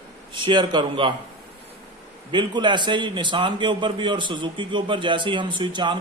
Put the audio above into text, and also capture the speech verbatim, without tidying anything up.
Share करूंगा। बिल्कुल ऐसे ही निसान के ऊपर भी और सुजुकी के ऊपर जैसे ही हम स्विच ऑन।